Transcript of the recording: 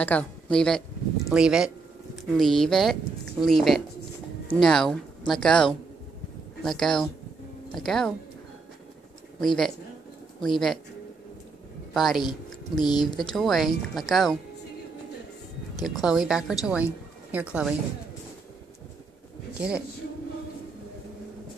Let go. Leave it. Leave it. Leave it. Leave it. No. Let go. Let go. Let go. Leave it. Leave it. Buddy, leave the toy. Let go. Give Chloe back her toy. Here, Chloe. Get it.